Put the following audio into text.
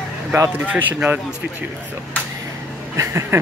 About the nutrition rather than street food. So.